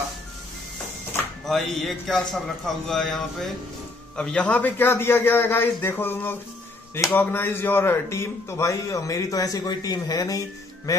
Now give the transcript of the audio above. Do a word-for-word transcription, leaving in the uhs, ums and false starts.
भाई ये क्या सब रखा हुआ है यहाँ पे। अब यहाँ पे क्या दिया गया है गाइस, देखो तुम लोग, recognise your team. तो भाई मेरी तो ऐसी कोई टीम है नहीं, मैं।